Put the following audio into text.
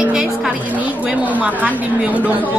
Guys, kali ini gue mau makan di Myeongdong.